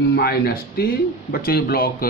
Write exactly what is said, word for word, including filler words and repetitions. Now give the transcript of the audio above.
Minus T. बच्चों ये block.